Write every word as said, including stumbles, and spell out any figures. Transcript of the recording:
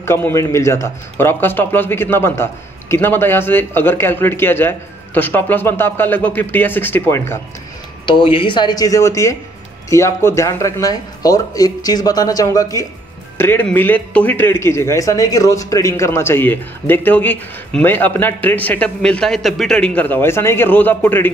का मूवमेंट मिल जाता और आपका स्टॉप लॉस भी कितना बनता, कितना बनता यहाँ से अगर कैलकुलेट किया जाए तो स्टॉप लॉस बनता आपका लगभग फिफ्टी या सिक्सटी पॉइंट का। तो यही सारी चीज़ें होती है, ये आपको ध्यान रखना है। और एक चीज़ बताना चाहूँगा कि ट्रेड मिले तो ही ट्रेड कीजिएगा, ऐसा नहीं कि रोज़ ट्रेडिंग करना चाहिए। देखते हो कि मैं अपना ट्रेड सेटअप मिलता है तब भी ट्रेडिंग करता हूँ, ऐसा नहीं कि रोज़ आपको ट्रेडिंग।